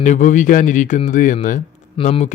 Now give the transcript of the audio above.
അനുഭവിക്കാനിരിക്കുന്നത് എന്ന് നമുക്ക്.